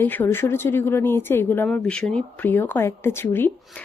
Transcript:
এই সরু সরু চুড়িগুলো নিয়েছি, এগুলো আমার ভীষণই প্রিয় কয়েকটা চুড়ি।